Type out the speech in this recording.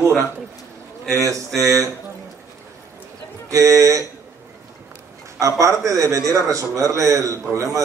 Que aparte de venir a resolverle el problema.